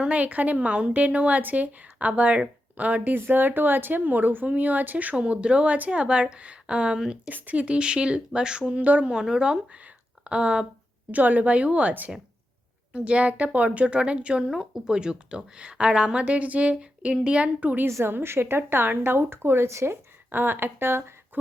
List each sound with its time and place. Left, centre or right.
0.0 s a woman's voice: right
3.2 s speech: right
5.1 s speech: right
7.3 s speech: right
8.8 s a woman's voice: right
9.1 s speech: centre
9.7 s a sound: right
11.1 s a woman's voice: right
17.8 s a woman's voice: right
20.3 s a woman's voice: right